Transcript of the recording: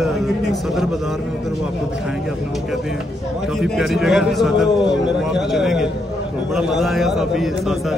सदर बाज़ार में, उधर वो आपको दिखाएंगे अपने, वो कहते हैं काफ़ी प्यारी जगह है सदर, तो वहाँ पे चलेंगे तो बड़ा मज़ा आएगा। तो अभी साथ साथ।